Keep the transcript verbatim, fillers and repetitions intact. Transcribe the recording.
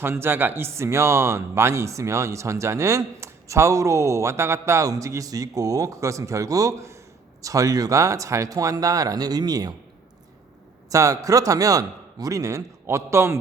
전자가 있으면, 많이 있으면 이 전자는 좌우로 왔다 갔다 움직일 수 있고 그것은 결국 전류가 잘 통한다라는 의미예요. 자, 그렇다면 우리는 어떤